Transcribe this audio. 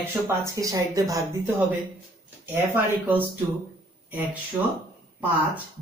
105কে 60 দিয়ে ভাগ দিতে হবে। FR equals to 105।